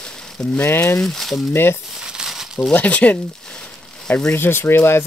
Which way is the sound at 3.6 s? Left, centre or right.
Centre.